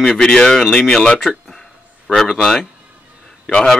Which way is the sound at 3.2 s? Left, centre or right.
Centre.